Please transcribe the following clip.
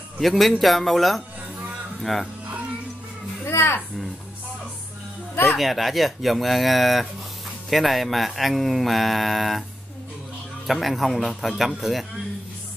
Dứt miếng cho mau lớn. À. Ừ. Thấy nghe đã chưa? Dùng cái này mà ăn mà chấm ăn không luôn, thôi chấm thử nha.